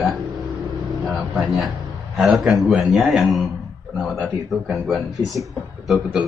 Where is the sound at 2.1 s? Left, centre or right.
Centre.